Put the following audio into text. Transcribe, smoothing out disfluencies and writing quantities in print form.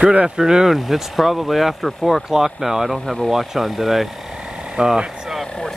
Good afternoon. It's probably after 4 o'clock now. I don't have a watch on today. It's